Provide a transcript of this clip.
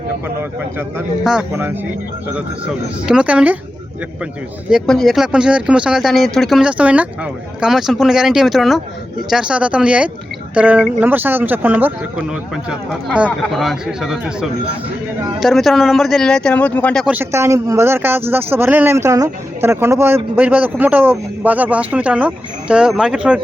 8975 793726. किंमत काय म्हणजे? 1.25. 1,25,000 किंमत सांगाल आणि थोडी कमी जास्त होईल ना? हा, होय. कामाची संपूर्ण गॅरंटी आहे मित्रांनो. 4-6 दातामध्ये आहेत. तर नंबर सांगा तुमचा, फोन नंबर. 8975 793726. तर मित्रांनो, नंबर दिलेला आहे, त्या नंबरवर तुम्ही कॉन्टॅक्ट करू शकता. आणि बाजार काय आज जास्त भरलेला नाही मित्रांनो. तर खंडोबा बैल बाजार खूप मोठा बाजार असतो मित्रांनो. तर मार्केट थोडं.